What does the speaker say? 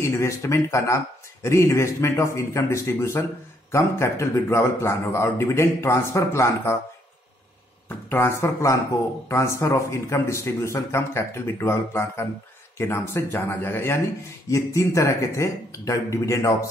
Investment का नाम reinvestment of income distribution cum capital withdrawal plan होगा और dividend transfer plan को transfer of income distribution cum capital withdrawal plan के नाम से जाना जाएगा। यानी ये तीन तरह के थे डिविडेंड।